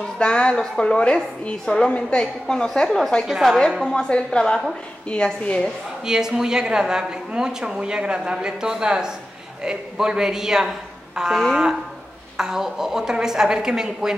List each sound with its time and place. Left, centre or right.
0.2 s a woman's voice: centre
3.3 s a woman's voice: centre
3.8 s a woman's voice: centre
6.0 s a woman's voice: centre